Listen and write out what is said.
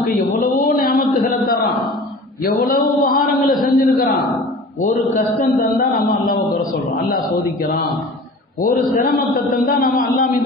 எவ்வளவோ நியமத்துகளை தரான், எவ்வளவோ உபகாரங்களை செஞ்சிருக்கிறான். ஒரு கஷ்டம் தந்தா நம்ம அல்லாஹ்வை குறை சொல்றோம், அல்லாஹ் சோதிக்கிறான். ஒரு சிரமத்தை தந்தா நம்ம அல்லாஹ் மீது.